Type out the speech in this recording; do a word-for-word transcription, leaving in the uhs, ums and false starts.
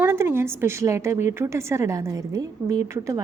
ഓണത്തിന് ഞാൻ സ്പെഷ്യലായിട്ട് ബീട്രൂട്ട് അച്ചാർ ഇടാമെന്ന് കരുതി. ബീട്രൂട്ട്.